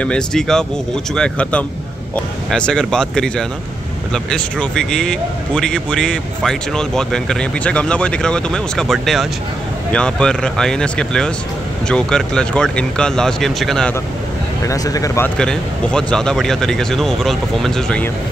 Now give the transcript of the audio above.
MSD का वो हो चुका है ख़त्म। और ऐसे अगर बात करी जाए ना, मतलब इस ट्रॉफी की पूरी की पूरी fights and all बहुत भयंकर रही हैं। पीछे गमला बॉय दिख रहा होगा तुम्हें, उसका बर्थडे आज। यहाँ पर INS के players joker, clutch God, इनका last game chicken आया था। एंड ऐसे अगर बात करें, बहुत ज़्यादा बढ़िया तरीके से no overall performances रही हैं।